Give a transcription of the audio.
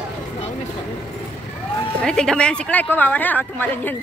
Ay, tignan mo yan si Clark. Kawawa na. Tumalon yan.